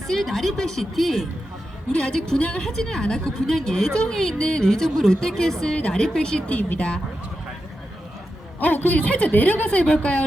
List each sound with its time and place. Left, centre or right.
0.1 s a woman's voice: centre
1.9 s a woman's voice: centre
6.5 s a woman's voice: left
8.5 s a woman's voice: left